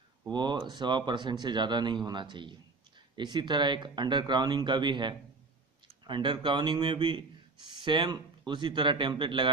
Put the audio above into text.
वो 1.25% से ज़्यादा नहीं होना चाहिए। इसी तरह एक अंडर क्राउनिंग का भी है। अंडर क्राउनिंग में भी सेम उसी तरह टेम्पलेट लगा।